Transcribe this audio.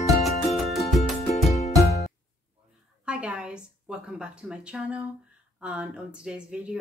Hi guys, welcome back to my channel, and on today's video